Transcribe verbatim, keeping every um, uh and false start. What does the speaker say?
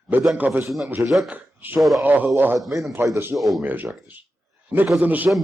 Beden kafesinden uçacak, sonra ahı vah etmenin faydası olmayacaktır. Ne kazanırsan.